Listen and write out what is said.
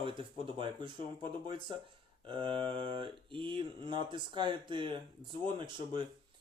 Ставите вподобайку, якщо вам подобається. І натискаєте дзвоник, щоб.